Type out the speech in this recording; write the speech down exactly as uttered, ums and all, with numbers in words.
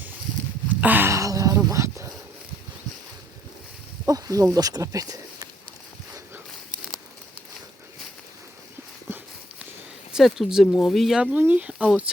Але аромат. О, знов дощ крапить. Це тут зимові яблуні, а оце.